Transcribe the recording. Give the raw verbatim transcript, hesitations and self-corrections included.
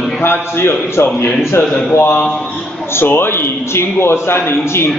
它只有一种颜色的光，所以经过三棱镜。